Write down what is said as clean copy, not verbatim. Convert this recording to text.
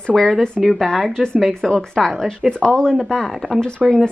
Swear this new bag just makes it look stylish. It's all in the bag. I'm just wearing this